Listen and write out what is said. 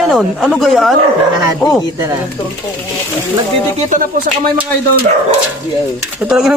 Ano? Ano gayaan? Oh, Kita na. Nagdidikita na po sa kamay, mga idol. Eh, talaga.